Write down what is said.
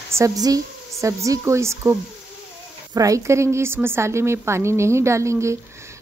सब्ज़ी को इसको फ्राई करेंगे इस मसाले में, पानी नहीं डालेंगे।